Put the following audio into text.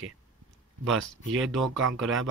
बस ये दो काम करवाएं।